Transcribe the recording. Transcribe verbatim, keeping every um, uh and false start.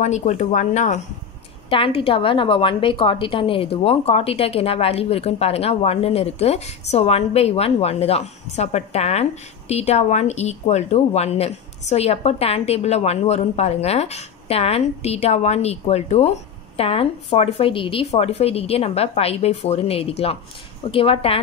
One equal to ஒன்னா tan டீட்டாவை நம்ம one by God டீட்டான்னு எழுதுவோம். காட் டீட்டாக்கு என்ன வேல்யூ இருக்குன்னு பாருங்கள், ஒன்னுன்னு இருக்குது. So one by one ஒன்று தான். ஸோ அப்போ tan theta one equal to ஒன்று. ஸோ எப்போ டேன் டேபிளில் ஒன் வரும்னு பாருங்கள். Tan theta one equal to tan forty five degree, forty five டிகிரியை நம்ம பை பை ஃபோர்னு எழுதிக்கலாம். ஓகேவா? டேன்.